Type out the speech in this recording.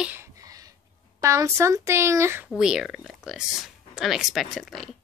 Found something weird like this, unexpectedly.